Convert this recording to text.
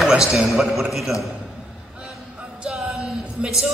West End. What have you done? I've done Matilda.